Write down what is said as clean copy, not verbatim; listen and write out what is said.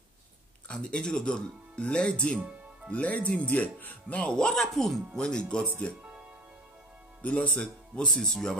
And the angel of the Lord led him there. Now, what happened when he got there? The Lord said, Moses, you have